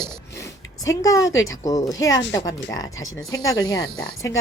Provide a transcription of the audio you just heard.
생각을 자꾸 해야 한다고 합니다. 자신은 생각을 해야 한다.